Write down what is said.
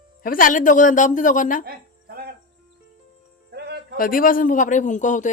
हे बघ, चालले दोघं जण, दम ते दोघांना. कधीपासून बापरे भुंक होतोय.